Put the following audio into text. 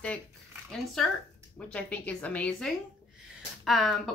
Insert, which I think is amazing. But